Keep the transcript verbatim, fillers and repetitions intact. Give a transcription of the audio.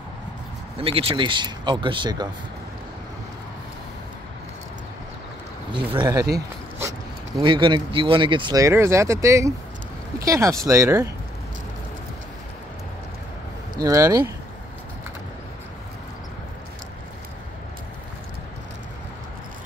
Let me get your leash. Oh, good shake off. You ready? We gonna? Do you want to get Slater? Is that the thing? You can't have Slater. You ready?